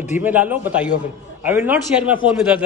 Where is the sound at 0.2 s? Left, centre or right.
Centre.